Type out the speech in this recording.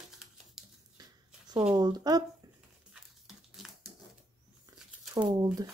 Fold up, fold